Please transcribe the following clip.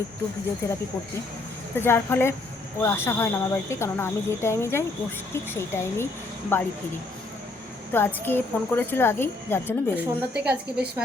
একটু ফিজিওথেরাপি করতে। তো যার ফলে ওর আসা হয় না আমার বাড়িতে, কেননা আমি যে টাইমে যাই ও ঠিক সেই টাইমেই বাড়ি ফিরি। তো আজকে ফোন করেছিল আগেই, যার জন্য বেরোইনি। সন্ধ্যা থেকে আজকে বেশ।